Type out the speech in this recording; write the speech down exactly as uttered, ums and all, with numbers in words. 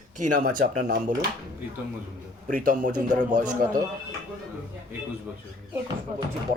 কি নাম আছে আপনার? নাম বলুন। প্রীতম মজুমদার। প্রীতম মজুমদারের বয়স কত? একুশ বছর। একুশ বছর। বলছি।